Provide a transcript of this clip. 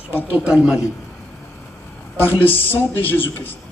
Sois totalement libre. Par le sang de Jésus-Christ.